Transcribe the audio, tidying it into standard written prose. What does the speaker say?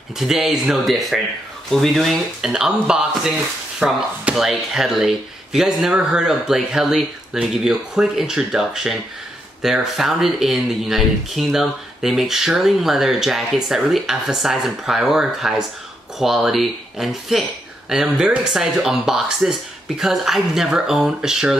And today is no different. We'll be doing an unboxing from Blake Headley. If you guys never heard of Blake Hedley, let me give you a quick introduction. They're founded in the United Kingdom. They make shearling leather jackets that really emphasize and prioritize quality and fit. And I'm very excited to unbox this because I've never owned a shearling